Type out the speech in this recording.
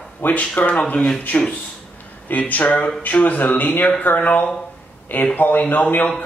Which kernel do you choose? Do you choose a linear kernel, a polynomial